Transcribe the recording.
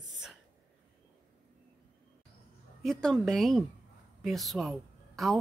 E também, pessoal, a